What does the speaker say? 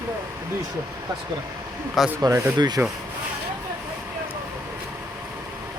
200, কাজ করা। কাজ করা, এটা 200।